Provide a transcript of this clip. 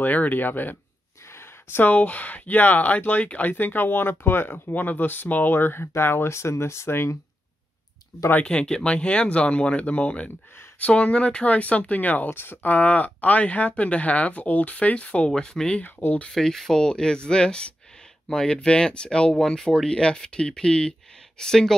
Of it. So yeah, I think I want to put one of the smaller ballasts in this thing, but I can't get my hands on one at the moment. So I'm going to try something else. I happen to have Old Faithful with me. Old Faithful is this, my Advance L140 FTP single